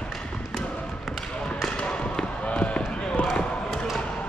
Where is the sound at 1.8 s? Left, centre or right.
Centre.